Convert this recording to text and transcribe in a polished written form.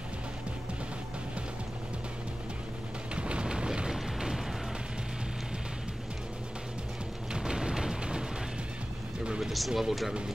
That right there. I remember this level driving me